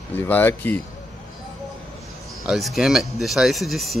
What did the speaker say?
Ele vai aqui. Aí o esquema é deixar esse de cima.